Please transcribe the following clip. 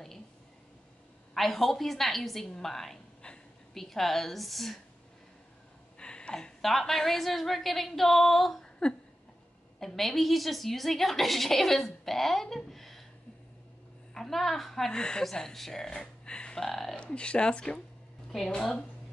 I hope he's not using mine because I thought my razors were getting dull. And maybe he's just using them to shave his bed. I'm not 100% sure, but You should ask him. Caleb?